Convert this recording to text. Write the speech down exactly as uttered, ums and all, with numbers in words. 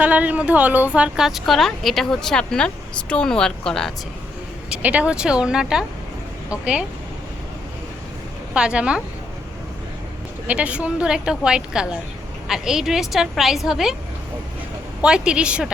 কালারের মধ্যে all over কাজ করা। এটা হচ্ছে আপনার স্টোন ওয়ার্ক করা আছে। এটা হচ্ছে ওড়নাটা, ওকে। পাজামা, এটা সুন্দর একটা হোয়াইট কালার। আর এই ড্রেসটার প্রাইস হবে পঁয়ত্রিশশো।